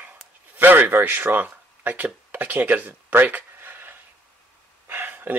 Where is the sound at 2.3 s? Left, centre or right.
Right.